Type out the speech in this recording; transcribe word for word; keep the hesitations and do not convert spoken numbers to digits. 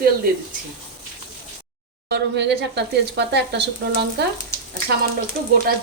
তেল দিয়ে দিচ্ছি। গরম হয়ে গেছে, একটা তেজপাতা, একটা শুকনো লঙ্কা আর সামান্য একটু গোটা।